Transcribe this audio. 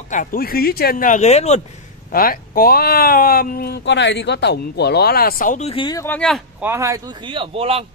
Cả túi khí trên ghế luôn. Đấy, có con này thì có tổng của nó là 6 túi khí các bác nhá. Có hai túi khí ở vô lăng.